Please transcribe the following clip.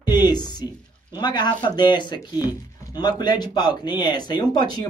Esse, uma garrafa dessa aqui, uma colher de pau, que nem essa, e um potinho